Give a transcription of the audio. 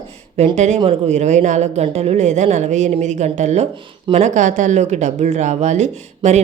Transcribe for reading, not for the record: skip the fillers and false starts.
వెంటనే మనకు 24 గంటలు లేదా 48 గంటల్లో మన ఖాతాల్లోకి డబ్బులు రావాలి. మరి.